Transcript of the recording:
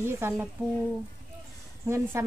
คือกันละปู่ เงินส่ำ